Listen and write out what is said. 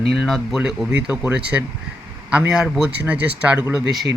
নীলনদ বলে অভিহিত করেছেন। আমি আর বলছি না যে স্টারগুলো বেশি।